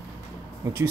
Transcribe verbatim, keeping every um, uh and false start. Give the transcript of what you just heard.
What you